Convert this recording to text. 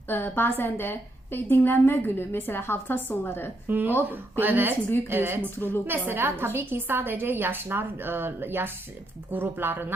Bazen de dinlenme günü, mesela hafta sonları, o benim için büyük bir mutluluk olabilir. Mesela Tabii ki sadece yaş gruplarına.